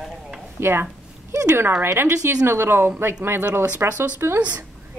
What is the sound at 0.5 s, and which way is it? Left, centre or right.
Speech, right.